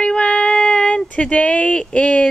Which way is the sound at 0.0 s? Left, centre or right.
Centre.